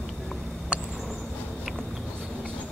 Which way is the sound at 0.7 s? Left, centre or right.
Right.